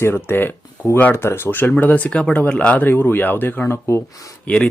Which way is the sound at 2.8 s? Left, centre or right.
Left.